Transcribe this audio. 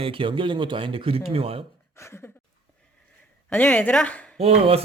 이렇게 연결된 것도 아닌데 그 느낌이 와요? 안녕 얘들아. 어, 왔어.